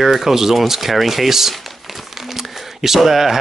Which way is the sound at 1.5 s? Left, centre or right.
Centre.